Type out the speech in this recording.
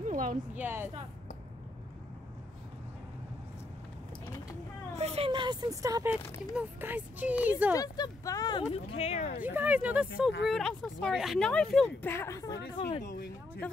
Leave me alone. Yes. Stop. Anything helps. Madison, stop it. You move, guys. Jeez. He's just a bum. Who cares? You guys, no, that's so rude. I'm so sorry. Now I feel bad. Oh my god.